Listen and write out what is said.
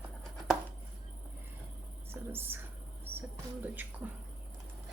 Зараз, секундочку.